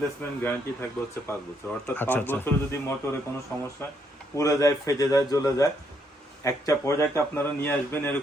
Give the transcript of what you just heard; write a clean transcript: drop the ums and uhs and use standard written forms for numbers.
Replacement guarantee থাকবে হচ্ছে 5 বছর। অর্থাৎ 5 বছর যদি মোটরে কোনো সমস্যা, পুড়ে যায়, ফেটে যায়, জ্বলে যায়, একটা প্রোডাক্ট আপনারা নিয়ে আসবেন।